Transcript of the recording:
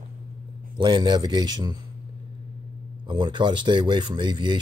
Land navigation. I want to try to stay away from aviation.